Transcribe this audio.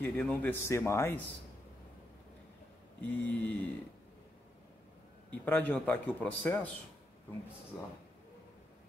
Querer não descer mais. E para adiantar aqui o processo, eu não precisar.